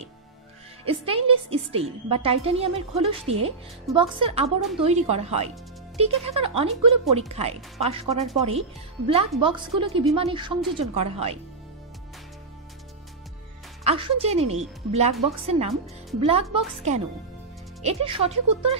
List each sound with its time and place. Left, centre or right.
0.8 s a woman's voice: centre
13.8 s a woman's voice: centre